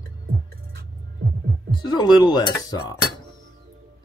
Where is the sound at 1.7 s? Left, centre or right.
Centre.